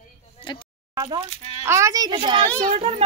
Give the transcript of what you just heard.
आ जाई तो स्वेटर।